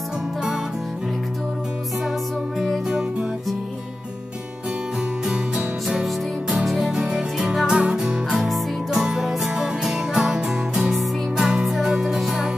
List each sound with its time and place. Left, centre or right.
2.6 s music: centre
5.2 s music: centre
6.9 s music: centre
7.3 s music: centre
7.6 s music: centre
8.5 s music: centre